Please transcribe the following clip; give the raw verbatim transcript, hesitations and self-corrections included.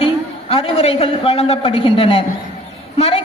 அறிவுரைகள் வழங்கப்படுகின்றன. மறை.